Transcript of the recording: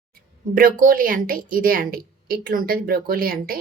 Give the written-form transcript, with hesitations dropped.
Broccoli అంటే ఇదే అండి. ఇట్లుంటుంది బ్రొకోలీ అంటే.